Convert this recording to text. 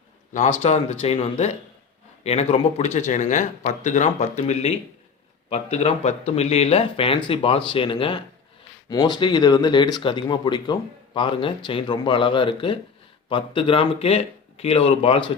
லாஸ்ட்டாக இந்த செயின் வந்து எனக்கு ரொம்ப பிடிச்ச செயினுங்க. 10 gram 10 milli, 10 gram 10 மில்லியில் fancy balls செயினுங்க. Mostly இது வந்து லேடிஸ்க்கு அதிகமாக பிடிக்கும். பாருங்கள், செயின் ரொம்ப அழகாக இருக்குது. 10 கிராமுக்கே கீழே ஒரு பால்ஸ்.